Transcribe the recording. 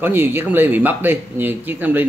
Có nhiều chiếc âm ly bị mất đi, nhiều chiếc âm ly.